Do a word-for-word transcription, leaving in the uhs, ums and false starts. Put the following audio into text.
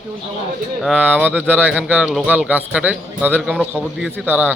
আহ, আমাদের যারা এখানকার লোকাল গাছ কাটে তাদেরকে আমরা খবর দিয়েছি, তারা।